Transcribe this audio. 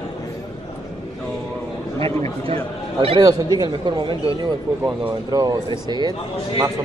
No. Mati, ¿me escuchás? Alfredo, sentí que el mejor momento de Newell's fue cuando entró Trezeguet, más o